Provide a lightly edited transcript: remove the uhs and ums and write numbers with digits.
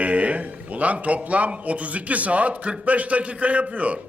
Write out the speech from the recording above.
Ulan toplam 32 saat 45 dakika yapıyor.